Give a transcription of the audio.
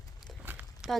ตอน